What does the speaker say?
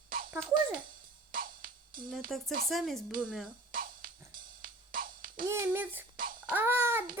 Похоже? Не так це все міс Блумія. Не, мисс. А,